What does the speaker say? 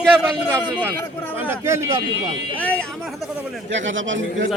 কে পান নিবে আপনি পান? পানটা কে নিবে আপনি পান? এই আমার হাতে কথা বলেন। টাকা পান বিক্রি।